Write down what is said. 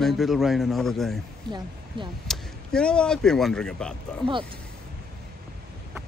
Maybe it'll rain another day. Yeah. You know what I've been wondering about, though? What?